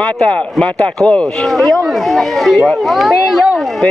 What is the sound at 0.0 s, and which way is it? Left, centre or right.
Speech, centre.